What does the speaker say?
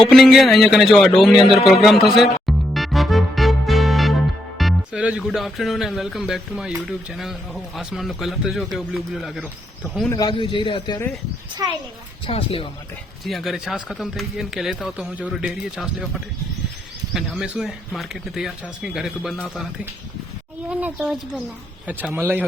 Opening છે ને અહીંયા કને જો આ ડોમની અંદર પ્રોગ્રામ થશે. So hello, good afternoon and welcome back to my YouTube channel. ઓહો, આસમાનનો કલર તો જો કેવો બ્લુ બ્લુ લાગે રહ્યો. તો હું ને રાઘવી જઈ રહ્યા અત્યારે છાશ લેવા. છાશ લેવા માટે. જ્યાં ઘરે છાશ ખતમ થઈ ગઈ ને કે લેતા હો, તો હું જરૂર ડેરીએ છાશ લેવા માટે. અને અમે શું હે, માર્કેટની તૈયાર છાશ ઘરે તો બનાવતા નથી. ને તો જ બનાવ. અચ્છા, મલાઈ.